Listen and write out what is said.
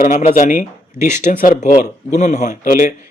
কারণ আমরা জানি ডিস্টেন্স আর ভর গুণন হয়, তাহলে।